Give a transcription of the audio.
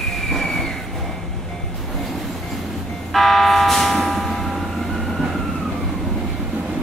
(no speech)